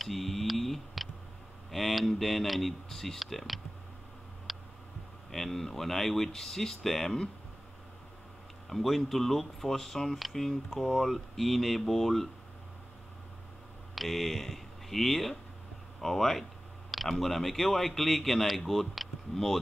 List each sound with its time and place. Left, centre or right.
0.0 s a sound: centre
1.7 s speech: centre
4.5 s a sound: centre
5.3 s speech: centre
8.6 s speech: centre
13.9 s speech: centre